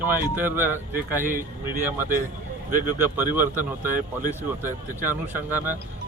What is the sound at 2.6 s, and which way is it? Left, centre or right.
Speech, right.